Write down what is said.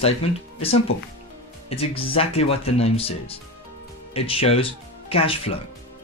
Statement is simple. It's exactly what the name says. It shows cash flow.